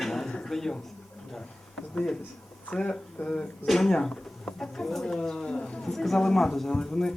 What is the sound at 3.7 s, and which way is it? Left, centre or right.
Speech, centre.